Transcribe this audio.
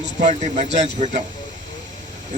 Municipality మధ్యాహ్నం పెట్టాం.